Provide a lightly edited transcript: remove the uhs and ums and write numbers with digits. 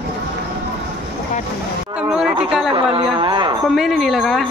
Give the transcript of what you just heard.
हम लोगों ने टीका लगवा लिया, मम्मी ने नहीं लगाया।